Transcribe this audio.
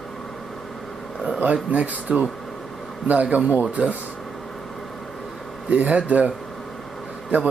Right next to Naga Motors. They had there.